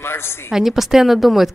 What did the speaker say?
Они постоянно думают,